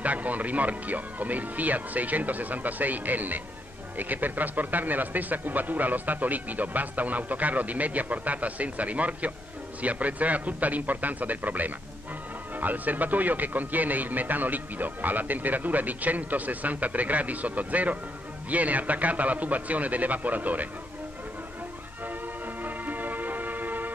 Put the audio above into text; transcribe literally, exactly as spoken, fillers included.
Con rimorchio, come il Fiat seicentosessantasei N, e che per trasportarne la stessa cubatura allo stato liquido basta un autocarro di media portata senza rimorchio, si apprezzerà tutta l'importanza del problema. Al serbatoio che contiene il metano liquido alla temperatura di centosessantatré gradi sotto zero viene attaccata la tubazione dell'evaporatore.